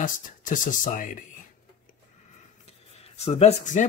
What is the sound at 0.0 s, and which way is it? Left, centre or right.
Speech, left.